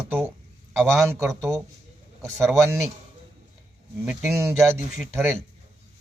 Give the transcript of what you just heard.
तो आवाहन करतो का सर्वांनी मीटिंग ज्या दिवशी ठरेल.